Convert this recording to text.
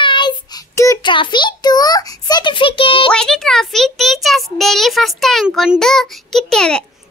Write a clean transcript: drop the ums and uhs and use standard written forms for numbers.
Two trophy, two certificate. ഒരു trophy teachers daily first time കൊണ്ട് കിട്ടിയത്.